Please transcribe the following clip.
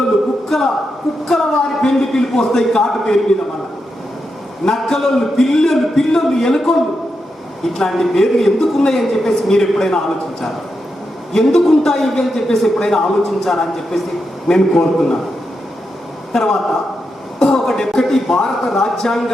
కుక్కల వారి పెళ్లి పిలుపు వస్తాయి కార్డు పేరు మీద. మళ్ళా నక్కలోళ్ళు, పిల్లలు, ఎలుకోళ్ళు, ఇట్లాంటి పేర్లు ఎందుకున్నాయని చెప్పేసి మీరు ఎప్పుడైనా ఆలోచించారా? ఎందుకుంటాయి ఇవి అని చెప్పేసి ఎప్పుడైనా ఆలోచించారా అని చెప్పేసి నేను కోరుతున్నాను. తర్వాత ఒకటి భారత రాజ్యాంగ.